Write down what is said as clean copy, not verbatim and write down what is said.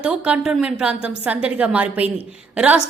Cantonment ప్రాంతం సందడిగా మారిపోయింది. రాష్ట్ర